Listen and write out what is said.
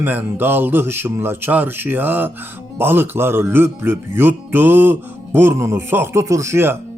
Hemen daldı hışımla çarşıya, balıkları lüp lüp yuttu, burnunu soktu turşuya.